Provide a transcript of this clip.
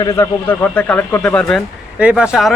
রেজা কবুতর ঘর থেকে কালেক্ট করতে পারবেন। এই পাশে আরো।